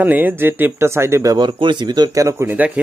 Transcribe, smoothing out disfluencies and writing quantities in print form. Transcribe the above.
এখানে যে টেপটা সাইডে ব্যবহার করেছি, ভিতর কেন করিনি দেখেন।